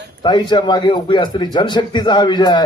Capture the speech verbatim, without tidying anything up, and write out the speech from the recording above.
ताईच्या मागे उभी असलेली जनशक्तीचा हा विजय आहे.